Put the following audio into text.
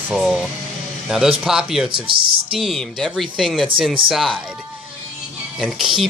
Now those papillotes have steamed everything that's inside and keep